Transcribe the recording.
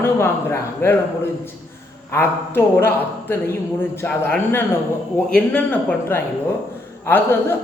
வாங்குறான், வேலை முடிஞ்சுச்சு. அத்தோட அத்தனையும் முடிஞ்சுச்சு. அது அண்ணன் என்னென்ன பண்ணுறாங்களோ அது அது.